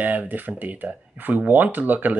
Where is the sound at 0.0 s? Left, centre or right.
Right.